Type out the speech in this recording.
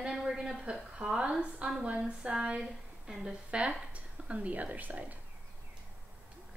And then we're going to put cause on one side and effect on the other side.